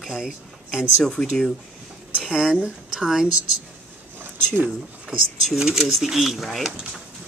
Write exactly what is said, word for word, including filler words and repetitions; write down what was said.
Okay, and so if we do ten times two, because two is the E, right?